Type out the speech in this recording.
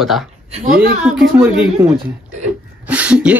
बता। ये किस मुर्गी की पूंछ है? ये।